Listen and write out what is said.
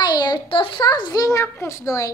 Eu tô sozinha com os dois.